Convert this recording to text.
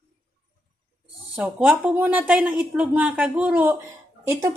So, kuha po muna tayo ng itlog, mga kaguro. Ito.